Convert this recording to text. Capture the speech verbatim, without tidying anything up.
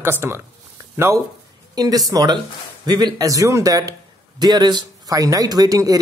Customer. Now in this model we will assume that there is finite waiting area.